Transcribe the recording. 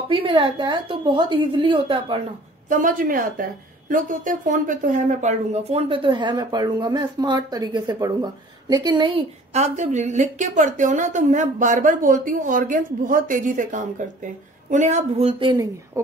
Copy में रहता है तो बहुत इजीली होता है पढ़ना, समझ में आता है। लोग सोचते हैं फोन पे तो है मैं पढ़ लूंगा, फोन पे तो है मैं पढ़ लूंगा, मैं स्मार्ट तरीके से पढ़ूंगा, लेकिन नहीं, आप जब लिख के पढ़ते हो ना तो मैं बार बार बोलती हूँ ऑर्गन्स बहुत तेजी से काम करते हैं, उन्हें आप भूलते नहीं है।